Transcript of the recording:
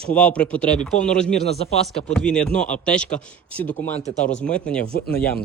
Сховав при потребі. Повнорозмірна запаска, подвійне дно, аптечка, всі документи та розмитнення в наявності.